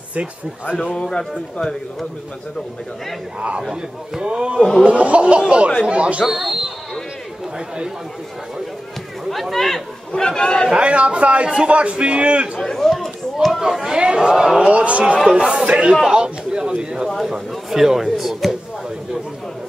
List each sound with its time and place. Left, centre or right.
1.6 s a man's voice: centre
3.3 s a man's voice: right
3.6 s a man's voice: centre
4.8 s a man's voice: right
6.2 s speech: centre
7.5 s a man's voice: right
9.3 s speech: centre
10.1 s a man's voice: centre
10.7 s a man's voice: right
12.6 s chatter: centre
13.6 s a man's voice: centre
14.7 s a man's voice: right; by 17.1 s centre
17.3 s speech: centre